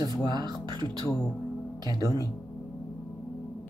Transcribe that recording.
Recevoir plutôt qu'à donner.